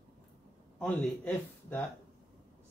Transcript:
Only if the